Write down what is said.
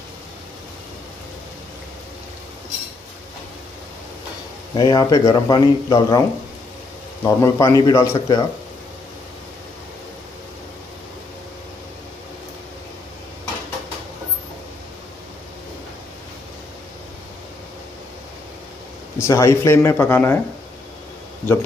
मैं यहाँ पे गर्म पानी डाल रहा हूँ, नॉर्मल पानी भी डाल सकते हैं आप। इसे हाई फ्लेम में पकाना है जब।